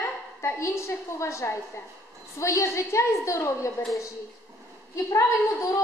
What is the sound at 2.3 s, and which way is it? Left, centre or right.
A woman's voice, left.